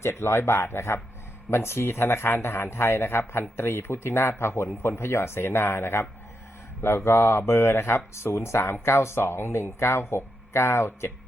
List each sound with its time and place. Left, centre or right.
0.0 s speech: left
7.4 s speech: left